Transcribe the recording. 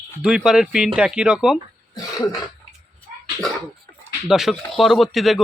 দুই পারের প্রিন্ট একই রকম। দর্শক, পরবর্তীতে।